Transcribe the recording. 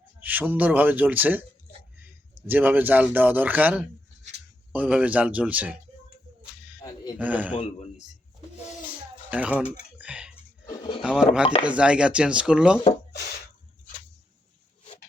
সুন্দরভাবে জ্বলছে, যেভাবে জাল দেওয়া দরকার ওইভাবে জাল জ্বলছে। হ্যাঁ। এখন আমার ভাতিজা জায়গা চেঞ্জ করলো।